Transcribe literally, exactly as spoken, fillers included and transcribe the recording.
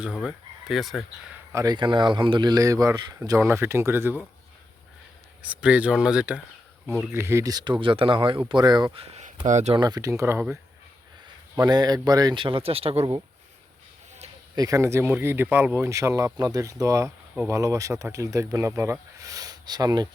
হবে, ঠিক আছে। আর এখানে আলহামদুলিল্লাহ এবার ঝর্ণা ফিটিং করে দিব, স্প্রে ঝর্ণা, যেটা মুরগির হিট স্ট্রোক যাতে না হয়, উপরেও ঝর্ণা ফিটিং করা হবে। মানে একবারে ইনশাল্লাহ চেষ্টা করব এখানে যে মুরগিটি পালবো, ইনশাল্লাহ আপনাদের দোয়া ও ভালোবাসা থাকলে দেখবেন আপনারা সামনে।